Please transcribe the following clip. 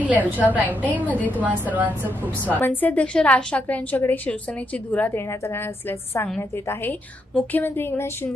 लाईव्हच्या prime time मध्ये तुम्हा सर्वांचं खूप स्वागत. मनसे अध्यक्ष राज ठाकरे यांच्याकडे शिवसेनेची धुरा देण्यात येणार असल्याचं सांगण्यात येत आहे. मुख्यमंत्री एकनाथ शिंदे.